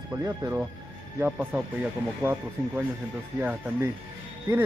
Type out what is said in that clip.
Municipalidad, pero ya ha pasado pues ya como 4 o 5 años, entonces ya también tiene.